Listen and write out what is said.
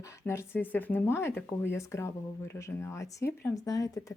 Нарцисів немає такого яскравого вираженого, а ці прям, знаєте,